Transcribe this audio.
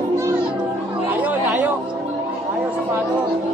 Layo, layo. Layo sa pato.